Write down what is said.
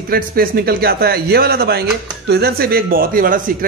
Secret space निकल के आता है। ये वाला दबाएंगे तो इधर से भी एक बहुत ही बड़ा सीक्रेट।